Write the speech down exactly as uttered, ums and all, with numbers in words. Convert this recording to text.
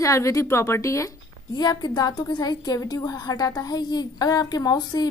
Ayurvedic property है। ये आपके दांतों के साइज कैविटी को हटाता है। ये अगर आपके माउथ से।